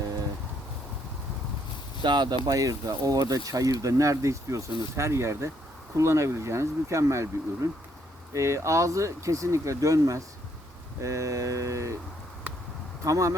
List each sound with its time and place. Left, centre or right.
2.0 s speech: right
2.6 s speech: right
13.1 s speech: right